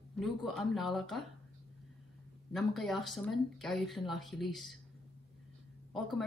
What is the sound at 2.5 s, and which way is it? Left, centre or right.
Speech, centre.